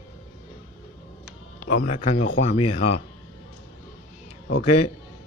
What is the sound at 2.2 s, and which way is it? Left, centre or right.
Speech, left.